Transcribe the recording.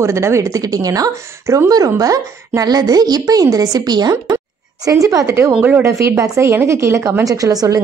ஒரு தடவை எடுத்துக்கிட்டிங்கன்னா ரொம்ப ரொம்ப நல்லது. இப்போ இந்த ரெசிபியை செஞ்சு பார்த்துட்டு உங்களோட ஃபீட்பேக்ஸை எனக்கு கீழே கமெண்ட் செக்ஷனில் சொல்லுங்கள்.